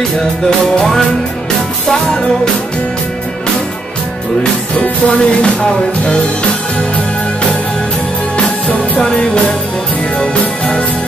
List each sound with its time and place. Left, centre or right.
4.8 s music: left
8.4 s music: left
9.0 s music: left
10.4 s music: left